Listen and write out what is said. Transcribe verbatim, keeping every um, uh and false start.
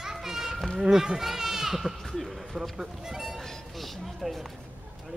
トラップ。死にたいだけ。